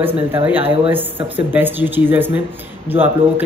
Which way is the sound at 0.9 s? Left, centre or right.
Centre.